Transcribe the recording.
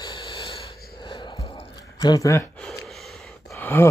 That's.